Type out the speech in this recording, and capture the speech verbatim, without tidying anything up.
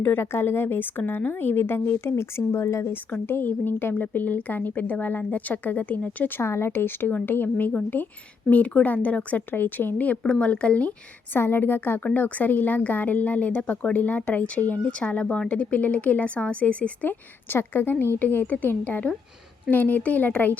రకాలుగా వేసుకున్నాను. ఈ విధంగా అయితే మిక్సింగ్ బౌల్లో వేసుకుంటే ఈవినింగ్ టైంలో పిల్లలు కానీ పెద్దవాళ్ళు అందరూ చక్కగా తినొచ్చు. చాలా టేస్టీగా ఉంటాయి, యమ్మీగా ఉంటాయి. మీరు కూడా అందరూ ఒకసారి ట్రై చేయండి. ఎప్పుడు మొలకల్ని సాలడ్గా కాకుండా ఒకసారి ఇలా గారెల్లా లేదా పకోడీలా ట్రై చేయండి, చాలా బాగుంటుంది. పిల్లలకి ఇలా సాస్ వేసిస్తే చక్కగా నీట్గా అయితే తింటారు. నేనైతే ఇలా ట్రై.